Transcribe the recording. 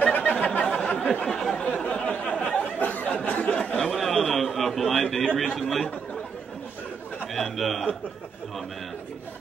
I went out on a blind date recently, and oh man.